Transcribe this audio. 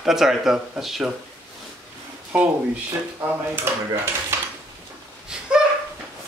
That's all right though. That's chill. Holy shit on my... Oh my god.